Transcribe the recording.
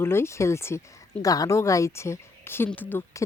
গুলোই খেলছি, গানও গাইছে, কিন্তু দুঃখের।